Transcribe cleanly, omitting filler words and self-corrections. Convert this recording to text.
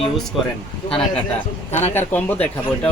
Use করেন থানাকার combo দেখাবো। এটা।